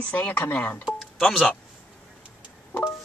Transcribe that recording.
Say a command. Thumbs up.